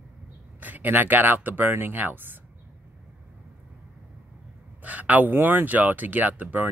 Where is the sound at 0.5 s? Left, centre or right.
Right.